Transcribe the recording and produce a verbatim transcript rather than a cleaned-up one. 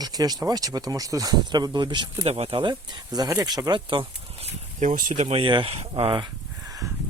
Звісно, важче, тому що тут треба було більше видавати, але взагалі, якщо брати, то і ось сюди моє а,